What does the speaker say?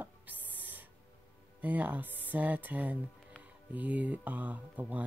They are certain you are the one.